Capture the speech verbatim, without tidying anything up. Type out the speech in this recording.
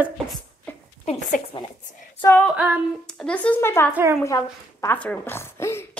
It's been six minutes. So, um, this is my bathroom. We have bathroom.